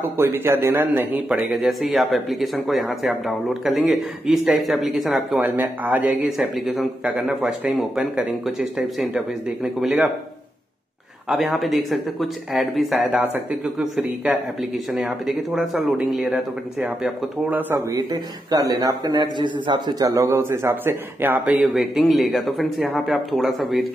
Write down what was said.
कोई भी चार्ज देना नहीं पड़ेगा। जैसे ही आप एप्लीकेशन को यहाँ से आप डाउनलोड कर लेंगे, इस टाइप से एप्लीकेशन आपके मोबाइल में आ जाएगी। इस एप्लीकेशन को क्या करना, first time open करेंगे, कुछ इस टाइप से इंटरफेस देखने को मिलेगा। आप यहाँ पे देख सकते हैं कुछ ऐड भी शायद आ सकते हैं क्योंकि फ्री का एप्लीकेशन है। यहाँ पे देखिए थोड़ा सा लोडिंग ले रहा है, तो फ्रेंड्स यहाँ पे आपको थोड़ा सा वेट कर लेना, आपका नेट जिस हिसाब से चल रहा होगा उस हिसाब से यहाँ पे ये वेटिंग लेगा। तो फ्रेंड्स यहाँ पे आप थोड़ा सा वेट।